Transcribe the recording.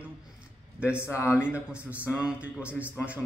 Dessa linda construção, o que que vocês estão achando?